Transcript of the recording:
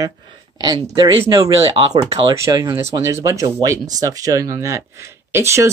And there is no really awkward color showing on this one. There's a bunch of white and stuff showing on that. It shows.